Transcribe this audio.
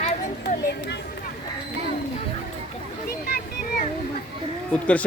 Utkarsh.